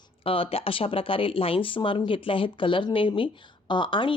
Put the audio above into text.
त्या अशा प्रकारे लाईन्स मारून घेतल्या आहेत कलरने मी आणि.